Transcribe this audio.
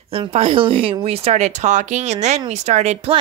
Then finally we started talking, and then we started playing.